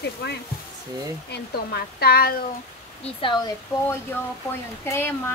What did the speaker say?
Sí, pues. Sí. Entomatado, guisado de pollo, pollo en crema.